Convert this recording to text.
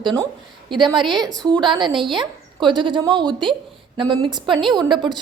ஊற்றணும். இதே மாதிரியே சூடான நெய்யை கொஞ்சம் கொஞ்சமாக ஊற்றி நம்ம மிக்ஸ் பண்ணி உருண்டை பிடிச்சி.